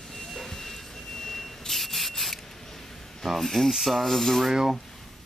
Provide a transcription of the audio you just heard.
Inside of the rail.